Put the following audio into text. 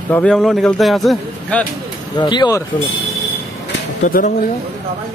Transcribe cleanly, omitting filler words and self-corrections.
तो अभी हम लोग निकलते हैं यहाँ से घर की ओर। चलो।